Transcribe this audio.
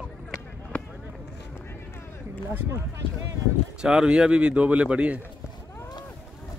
4 हुई है अभी भी, 2 बोले पड़ी है।